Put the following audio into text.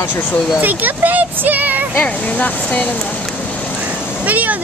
Shirt's really bad. Take a picture. Aaron, you're not staying in the video.